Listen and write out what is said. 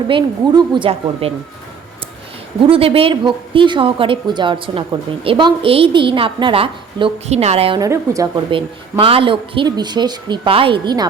গুরু পূজা করবেন, গুরুদেবের ভক্তি সহকারে পূজা অর্চনা করবেন এবং এই দিন আপনারা লক্ষ্মী নারায়ণেরও পূজা করবেন। মা লক্ষ্মীর বিশেষ কৃপা এই দিন।